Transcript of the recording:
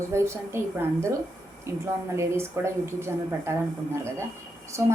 Wives అంటే ఇప్పుడు అందరూ ఇంట్లో ఉన్న లేడీస్ కూడా యూట్యూబ్ ఛానల్ పెట్టాలనుకుంటున్నారు కదా. సో.